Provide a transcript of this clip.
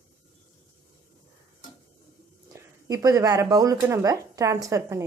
இப்போ இது வேறு பவுலுக்கு நம்ம ட்ரான்ஸ்ஃபர் பண்ணி.